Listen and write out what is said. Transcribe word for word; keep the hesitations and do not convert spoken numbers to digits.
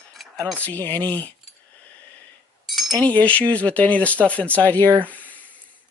I don't see any, any issues with any of the stuff inside here.